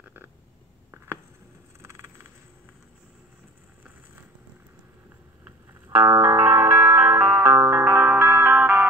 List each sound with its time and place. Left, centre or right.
0.9 s a sound: right
1.8 s vehicle: right
5.9 s music: right
8.5 s music: right